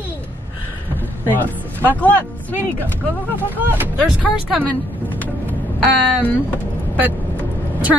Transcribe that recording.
Thanks. Buckle up, sweetie. Go, go, go, go, buckle up. There's cars coming. But turn.